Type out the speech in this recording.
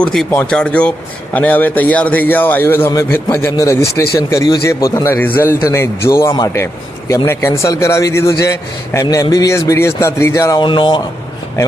જરૂરથી પહોંચાડજો. અને હવે તૈયાર થઈ જાઓ, આયુર્વેદ હોમિયોપેથમાં જેમને રજિસ્ટ્રેશન કર્યું છે પોતાના રિઝલ્ટને જોવા માટે, કે એમને કેન્સલ કરાવી દીધું છે, એમને એમબીબીએસ બીડીએસના ત્રીજા રાઉન્ડનો.